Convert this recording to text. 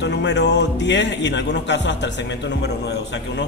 Número 10 y en algunos casos hasta el segmento número 9. O sea que uno